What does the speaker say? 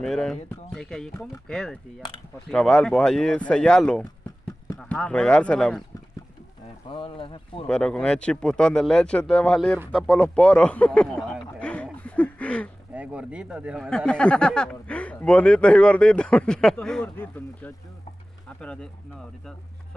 Miren. Es que allí como quede, si ya. Cabal, vos allí sellalo. Ajá, regársela. Pero con el chipustón de leche te va a salir por los poros. ¿Cómo van a creer? Es gordito, dijo, me salen gorditos. Bonitos y gorditos. Bonitos y gorditos, muchachos. Ah, pero no, ahorita.